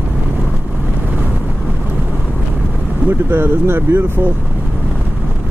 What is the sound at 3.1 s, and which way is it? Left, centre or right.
Speech, right.